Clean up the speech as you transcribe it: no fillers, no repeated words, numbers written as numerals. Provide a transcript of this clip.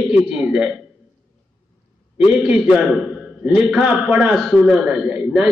ही चीज है, एक ही जानो, लिखा पढ़ा सुना ना जाए, ना।